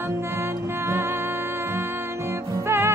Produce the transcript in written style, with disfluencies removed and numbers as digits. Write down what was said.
That 9 to 5.